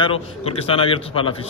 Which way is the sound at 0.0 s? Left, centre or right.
Centre.